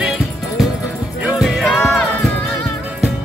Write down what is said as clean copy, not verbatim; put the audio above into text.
Julia.